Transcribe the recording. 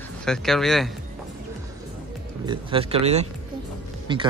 ¿Sabes qué olvidé? ¿Sabes qué olvidé? ¿Qué? Mi